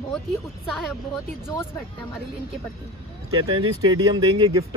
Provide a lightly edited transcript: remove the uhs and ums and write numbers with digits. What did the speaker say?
बहुत ही उत्साह है, बहुत ही जोश भरता है हमारे लिए इनके प्रति। कहते हैं जी स्टेडियम देंगे, गिफ्ट।